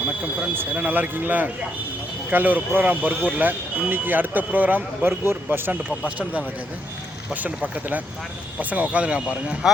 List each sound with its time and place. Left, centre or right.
0.2 s speech: right